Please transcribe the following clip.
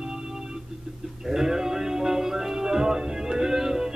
Every moment fraught with.